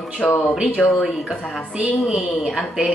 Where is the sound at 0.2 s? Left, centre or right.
Centre.